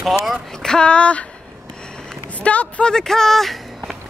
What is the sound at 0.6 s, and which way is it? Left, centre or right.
Speech, centre.